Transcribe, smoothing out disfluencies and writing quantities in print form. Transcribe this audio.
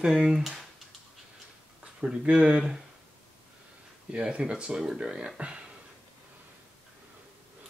Thing looks pretty good. Yeah, I think that's the way we're doing it.